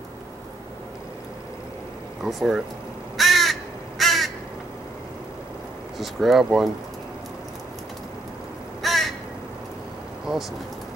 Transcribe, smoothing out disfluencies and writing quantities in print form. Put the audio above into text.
Go for it. Just grab one. Awesome.